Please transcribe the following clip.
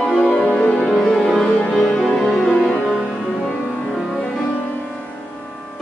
(no speech)